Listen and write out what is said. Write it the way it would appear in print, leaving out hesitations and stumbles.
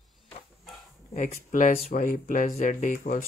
X plus y plus z equals.